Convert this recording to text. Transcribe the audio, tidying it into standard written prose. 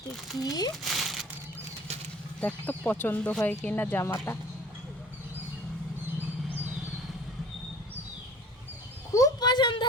দেখি। দেখ তো পছন্দ হয় কিনা জামাটা। খুব পছন্দ।